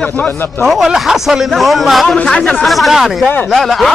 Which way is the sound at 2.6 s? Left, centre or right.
Centre.